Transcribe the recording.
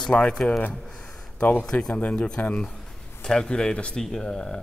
Like double click and then you can calculate a